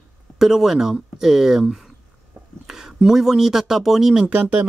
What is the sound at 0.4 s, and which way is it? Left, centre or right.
Speech, centre.